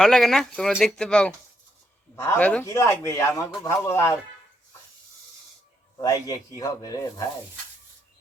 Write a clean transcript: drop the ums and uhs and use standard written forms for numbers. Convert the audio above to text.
ভালো লাগে না? তোমরা দেখতে পাও। দাদু? ভালো কি লাগবে আমাকে? ভালো আর লাগে কি হবে রে ভাই?